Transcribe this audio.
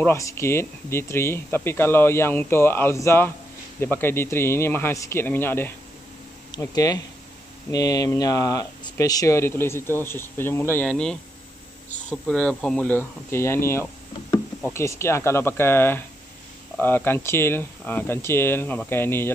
Murah sikit D3, tapi kalau yang untuk Alza dia pakai D3. Ini mahal sikit lah minyak dia. Okey. Ni minyak special dia tulis situ, special formula. Yang ni super formula. Okey, yang ni okey sikit lah kalau pakai kancil, kancil pakai ni je.